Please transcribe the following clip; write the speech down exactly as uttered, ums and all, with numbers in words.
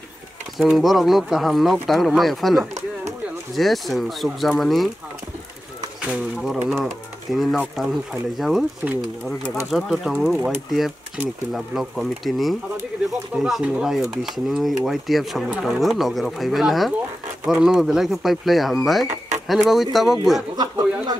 Chwng borokno kaham nok tang rwmaya phano je chwng chukjamani chwng borokno tini nok tangwi phailaijao. Chini oro jaga joto tongo Y T F chini Killa block committee ni tei chini Rayo B C ni Y T F songbo tongo loge rok phaibaila borokno belai khe paiphlaiya hambai haini bagwi tabuk bo.